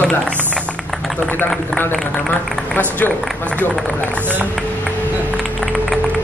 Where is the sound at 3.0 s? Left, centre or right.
Left.